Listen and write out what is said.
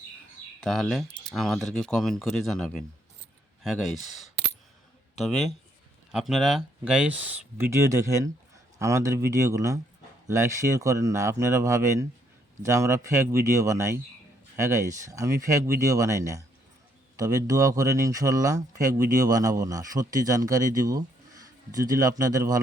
তাহলে আমাদেরকে কমেন্ট করে জানাবেন। হ্যাঁ গাইস, তবে আপনারা গাইস ভিডিও দেখেন, আমাদের ভিডিওগুলো লাইক শেয়ার করেন না। আপনারা ভাবেন যে আমরা ফেক ভিডিও বানাই। হ্যাঁ গাইস, আমি ফেক ভিডিও বানাই না। তবে দোয়া করেন, ইনশাল্লাহ ফেক ভিডিও বানাবো না, সত্যি জানকারি দিব। যদি আপনাদের ভালো।